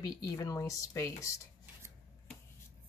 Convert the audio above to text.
Be evenly spaced.